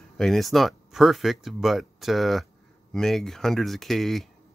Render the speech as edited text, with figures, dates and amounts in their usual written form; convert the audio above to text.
I mean, it's not perfect, but Meg hundreds of K.